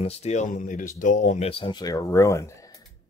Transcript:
The steel, and then they just dull and essentially are ruined.